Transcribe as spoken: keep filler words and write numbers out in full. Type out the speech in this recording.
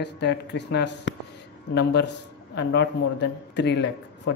That Krishna's numbers are not more than three lakh for.